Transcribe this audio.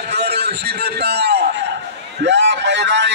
दरवर्षी देता या मैदानी.